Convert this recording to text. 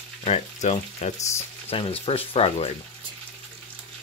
Alright, so that's Simon's first frog leg.